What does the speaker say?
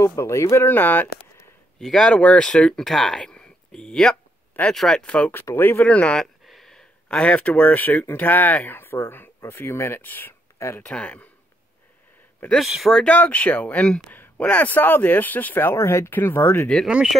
Believe it or not, you got to wear a suit and tie. Yep, that's right, folks. Believe it or not, I have to wear a suit and tie for a few minutes at a time. But this is for a dog show, and when I saw this, this feller had converted it. Let me show